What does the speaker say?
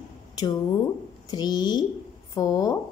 2, 3, 4.